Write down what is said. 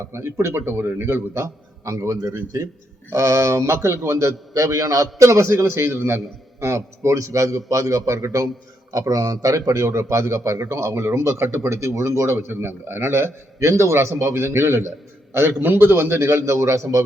இப்படிப்பட்ட ஒரு நிகழ்வு தான் அங்கே வந்து இருந்துச்சு. மக்களுக்கு வந்த தேவையான அத்தனை வசதிகளும் செய்திருந்தாங்க. போலீஸ் பாதுகாப்பாக இருக்கட்டும், அப்புறம் தரைப்படையோட பாதுகாப்பாக இருக்கட்டும், அவங்கள ரொம்ப கட்டுப்படுத்தி ஒழுங்கோட வச்சுருந்தாங்க. அதனால எந்த ஒரு அசம்பாவிதம் நிகழலை. அதற்கு முன்பு வந்து நிகழ்ந்த ஒரு அசம்பாவிதம்.